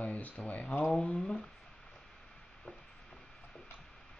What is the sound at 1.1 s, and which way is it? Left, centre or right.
Speech, centre.